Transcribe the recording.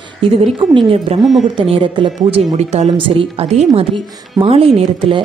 இது வரைக்கும் நீங்கள் பிரம்ம முகூர்த்த நேரத்தில் பூஜை முடித்தாலும் சரி, அதே மாதிரி மாலை நேரத்தில்.